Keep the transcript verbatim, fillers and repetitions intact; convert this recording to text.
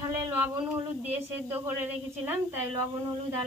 তাহলে লবণ হলুদ দিয়ে সেদ্ধ করে রেখেছিলাম, তাই লবণ হলুদ আর